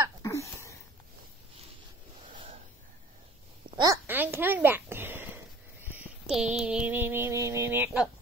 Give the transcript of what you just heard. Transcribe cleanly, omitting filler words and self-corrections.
Well, I'm coming back. Oh.